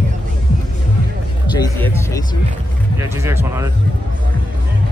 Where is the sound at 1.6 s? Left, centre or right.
Centre.